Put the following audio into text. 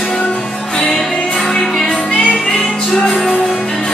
Maybe we can make it true.